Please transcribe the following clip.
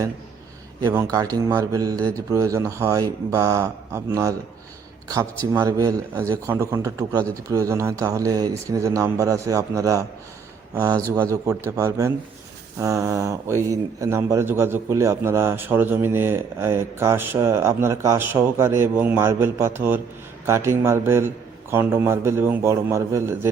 এবং cutting marble যদি প্রয়োজন হয় বা আপনার খাপচি মার্বেল যে খণ্ড খণ্ড টুকরা যদি প্রয়োজন হয়, তাহলে স্ক্রিনে যে নাম্বার আছে আপনারা যোগাযোগ করতে পারবেন। ওই নাম্বারে যোগাযোগ করলে আপনারা সরজমিনে আপনারা কাজ সহকারে এবং মার্বেল পাথর, কাটিং মার্বেল, খণ্ড মার্বেল এবং বড় মার্বেল।